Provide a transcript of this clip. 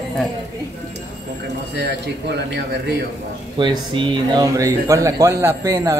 Porque no sea chicola ni a Berrío. Pues sí, no, hombre. ¿Y cuál es la pena?